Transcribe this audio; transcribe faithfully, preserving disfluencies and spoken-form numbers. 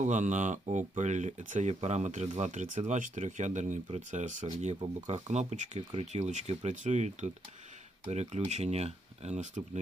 На Opel це є параметри два тридцять два, чотирьох'ядерний процесор. Є по боках кнопочки, крутілочки працюють тут, переключення наступної.